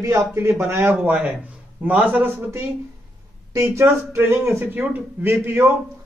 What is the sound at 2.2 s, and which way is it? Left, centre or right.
Speech, right.